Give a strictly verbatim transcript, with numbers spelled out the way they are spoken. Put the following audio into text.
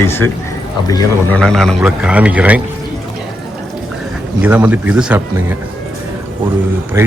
Rice அப்படிங்கிறத ஒன்று ஒன்றா நான் உங்களுக்கு காமிக்கிறேன். இங்கே தான் வந்து இப்போ இது சாப்பிட்டுனுங்க ஒரு.